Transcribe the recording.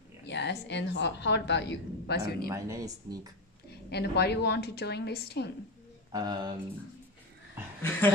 Yes, and how about you? What's your name? My name is Nick. And why do you want to join this team?